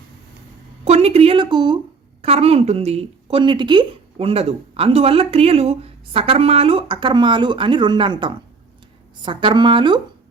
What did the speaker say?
కొన్ని క్రియలకు కర్మ ఉంటుంది, కొన్నిటికి ఉండదు. అందువల్ల క్రియలు సకర్మాలు, అకర్మాలు అని రెండు అంటాం. సకర్మాలు,